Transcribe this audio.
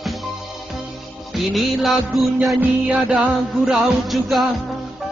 Ini lagu nyanyi ada gurau juga.